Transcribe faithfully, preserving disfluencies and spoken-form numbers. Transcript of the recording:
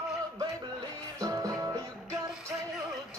Baby leaves, you got a tail.